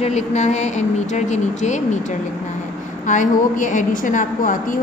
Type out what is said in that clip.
लिखना है and metre के नीचे मीटर लिखना है। I hope ये एडिशन आपको आती हो।